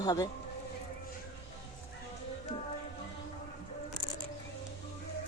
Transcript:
হবে।